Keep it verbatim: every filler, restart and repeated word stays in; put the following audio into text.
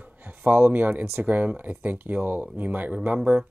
Follow me on Instagram. I think you'll you might remember.